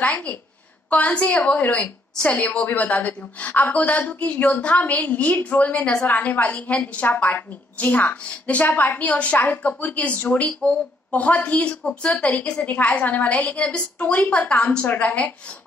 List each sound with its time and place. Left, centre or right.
0.0 s a woman's voice: centre